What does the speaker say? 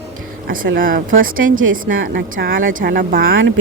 అసలు first time చేసిన నాకు చాలా చాలా బాగా.